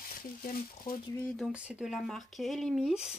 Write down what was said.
Quatrième produit, donc c'est de la marque Elemis.